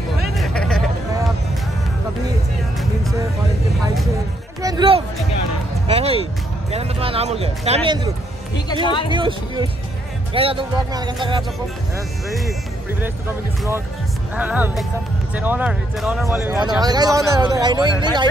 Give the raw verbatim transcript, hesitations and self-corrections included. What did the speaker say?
मैं आप कभी इनसे और इनके भाई से ध्रुव नहीं, क्या नाम है तुम्हारा? नाम भूल गया। Sammy and ध्रुव। ठीक है, पीयूष पीयूष पीयूष गाइस, आप लोग व्लॉग में आने कैसा लग रहा है आप सबको? It's very privileged to come in this vlog. It's an honor. It's an honor. Honor, guys, honor, honor. I know English.